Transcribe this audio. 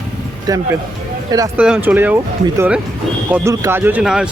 Temple. এই রাস্তা যখন চলে যাবো ভিতরে, কতদূর কাজ হয়েছে না হয়েছে।